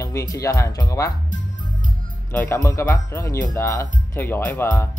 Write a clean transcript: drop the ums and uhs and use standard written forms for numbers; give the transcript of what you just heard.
Nhân viên sẽ giao hàng cho các bác. Rồi cảm ơn các bác rất là nhiều đã theo dõi và.